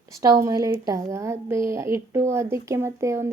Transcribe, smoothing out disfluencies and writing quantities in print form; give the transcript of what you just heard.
Stove ಮೇಲೆ ಇಟ್ಟಾಗ ಇಟ್ಟು ಅದಕ್ಕೆ ಮತ್ತೆ ಒಂದು.